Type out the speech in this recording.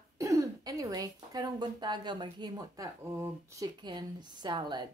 Anyway, karong buntaga maghimo ta og chicken salad.